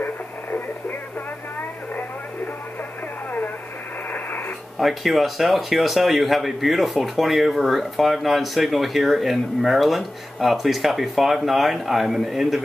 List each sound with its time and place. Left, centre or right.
0.0 s radio: left
4.7 s speech: centre